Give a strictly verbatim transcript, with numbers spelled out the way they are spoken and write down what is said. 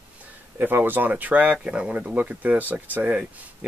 If I was on a track and I wanted to look at this, I could say, hey, you